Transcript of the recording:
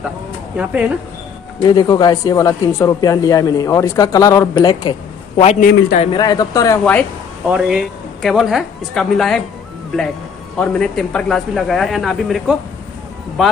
यहाँ पे है ना, ये देखो गाइस, ये वाला 300 रुपया लिया है मैंने। और इसका कलर और ब्लैक है, व्हाइट नहीं मिलता है। मेरा एडप्टर है व्हाइट और ये केबल है, इसका मिला है ब्लैक। और मैंने टेम्पर ग्लास भी लगाया। एंड अभी मेरे को बाल।